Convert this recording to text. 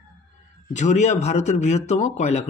ঝরিয়া ভারতের বৃহত্তম কয়লা।